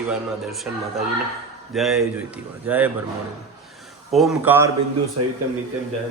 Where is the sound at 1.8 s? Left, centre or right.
Centre.